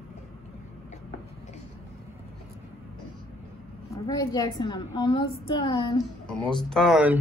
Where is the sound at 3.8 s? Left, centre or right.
Centre.